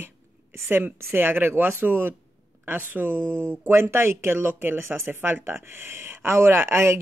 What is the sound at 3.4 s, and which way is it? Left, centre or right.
Speech, right.